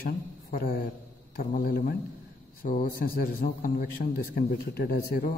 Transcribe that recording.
For a thermal element. So since there is no convection, this can be treated as 0.